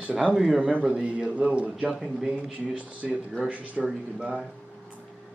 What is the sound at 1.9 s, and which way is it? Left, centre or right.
Speech, centre.